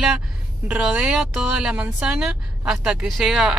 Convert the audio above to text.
Rodea toda la manzana hasta que llega.